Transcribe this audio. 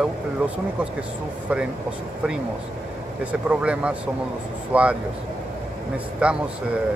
Los únicos que sufren o sufrimos ese problema somos los usuarios. Necesitamos